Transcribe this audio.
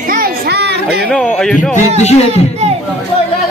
Ayun o, ayun o. 15 to shoot.